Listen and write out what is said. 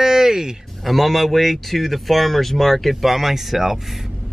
Hey, I'm on my way to the farmer's market by myself.